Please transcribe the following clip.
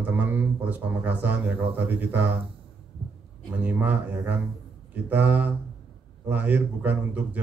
Teman-teman Polres Pamekasan ya, kalau tadi kita menyimak ya kan, kita lahir bukan untuk